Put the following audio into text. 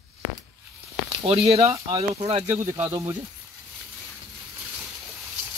और ये रहा, आ जाओ थोड़ा आगे को दिखा दो मुझे।